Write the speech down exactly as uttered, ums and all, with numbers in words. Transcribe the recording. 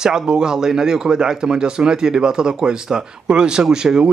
Si cad buu uga hadlay naadiga kubadda cagta Manchester United iyo dhibaatada ku haysta. Wuxuu isagu sheegay.